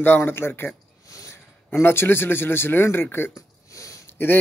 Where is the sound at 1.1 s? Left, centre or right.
Left.